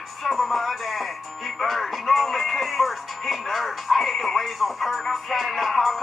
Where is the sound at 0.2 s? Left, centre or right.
Centre.